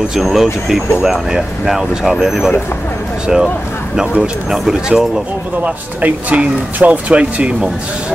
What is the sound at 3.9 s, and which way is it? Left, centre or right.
Speech, centre.